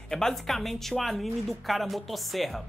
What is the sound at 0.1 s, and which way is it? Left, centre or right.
Speech, centre.